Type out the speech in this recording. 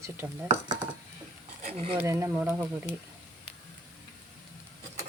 വെച്ചിട്ടുണ്ട്. അതുപോലെ തന്നെ മുളക് പൊടി.